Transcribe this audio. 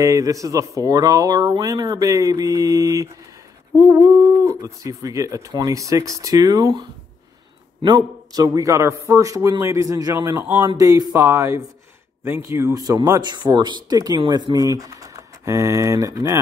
Hey, this is a $4 winner, baby. Woo woo. Let's see if we get a 26 2. Nope. So we got our first win, ladies and gentlemen, on day 5. Thank you so much for sticking with me. And now.